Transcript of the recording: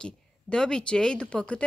De obicei, după câte